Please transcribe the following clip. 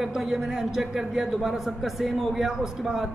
करता हूँ, ये मैंने अनचेक कर दिया, दोबारा सबका सेम हो गया। उसके बाद।